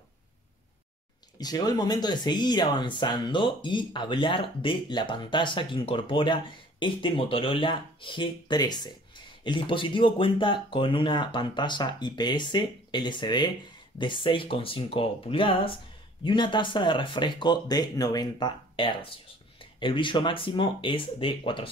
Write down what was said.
Y llegó el momento de seguir avanzando y hablar de la pantalla que incorpora este Motorola G13. El dispositivo cuenta con una pantalla IPS LCD de 6,5 pulgadas y una tasa de refresco de 90 Hz. El brillo máximo es de